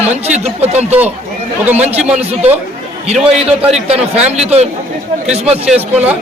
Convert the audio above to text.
మంచి దృక్పథంతో, ఒక మంచి మనసుతో 25వ తారీఖు తన ఫ్యామిలీతో క్రిస్మస్ చేసుకోవాలా.